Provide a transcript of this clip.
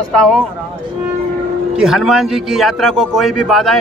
हूँ कि हनुमान जी की यात्रा को कोई भी बाधाएं।